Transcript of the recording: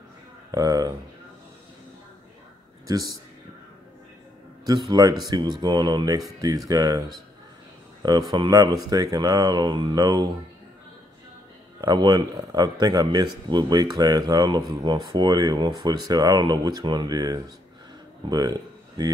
Just would like to see what's going on next with these guys. If I'm not mistaken, I don't know. I think I missed what weight class. I don't know if it's 140 or 147. I don't know which one it is. But